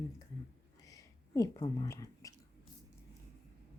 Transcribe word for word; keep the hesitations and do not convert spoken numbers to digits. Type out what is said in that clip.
I pomarańczka.